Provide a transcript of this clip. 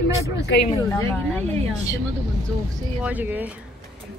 कई महीना में आया। यहाँ से मधुबन चौक से पहुंच गए।